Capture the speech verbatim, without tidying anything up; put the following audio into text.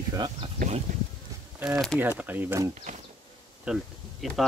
عفوا، فيها تقريبا ثلاث إطار.